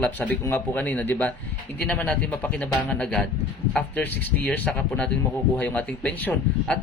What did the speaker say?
Sabi ko nga po kanina, di ba, hindi naman natin mapakinabangan agad. After 60 years, saka po natin makukuha yung ating pensyon. At